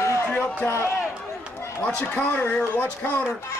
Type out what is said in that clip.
83 up top. Watch the counter here. Watch counter.